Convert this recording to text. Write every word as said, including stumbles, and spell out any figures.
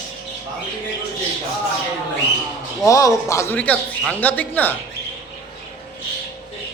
ও বাজুরিকা সাংঘাতিক না।